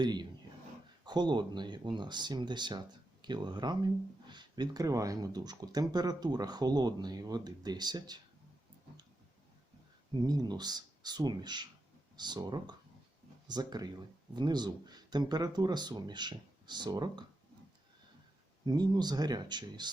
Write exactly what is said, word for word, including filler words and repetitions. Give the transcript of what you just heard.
Дорівнює. Холодної у нас сімдесят кілограмів. Відкриваємо дужку. Температура холодної води десять, мінус суміш сорок. Закрили. Внизу температура суміші сорок, мінус гарячої.